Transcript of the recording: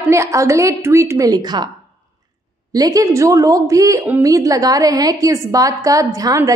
अपने अगले ट्वीट में लिखा, लेकिन जो लोग भी उम्मीद लगा रहे हैं कि इस बात का ध्यान।